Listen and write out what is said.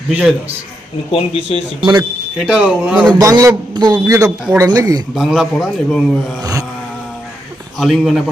বিজয় দাস। উনি কোন বিষয়ে মানে এটা ওনার মানে বাংলা ইয়েটা পড়ান নাকি? বাংলা পড়ান এবং আলিঙ্গনে।